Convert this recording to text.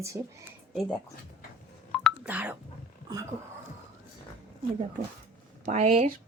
এই দেখো, দাঁড়াও, এই দেখো পায়ের।